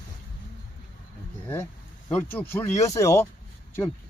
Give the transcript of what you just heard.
이렇게 이걸 쭉 줄 이었어요. 지금.